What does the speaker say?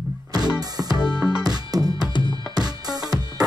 (no speech)